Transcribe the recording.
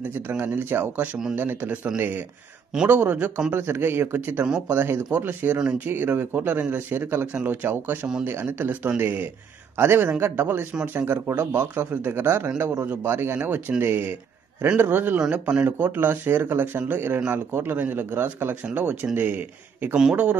చిత్రంగా నిలిచే అవకాశం ఉందని తెలుస్తుంది. మూడవ రోజు కంపల్సరిగా ఈ యొక్క చిత్రము 15 కోట్ల షేరు నుంచి 20 కోట్ల రేంజ్ల షేర్ కలెక్షన్లు వచ్చే అవకాశం ఉంది అని తెలుస్తుంది. అదేవిధంగా డబల్ ఇస్మార్ట్ శంకర్ కూడా బాక్స్ ఆఫీస్ దగ్గర రెండవ రోజు భారీగానే వచ్చింది. 2 రోజుల్లోనే 12 కోట్ల షేర్ కలెక్షన్లు, 24 కోట్ల రేంజ్ల గ్రాస్ కలెక్షన్లో వచ్చింది. ఇక మూడవ